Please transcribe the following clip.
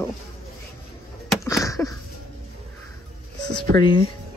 This is pretty.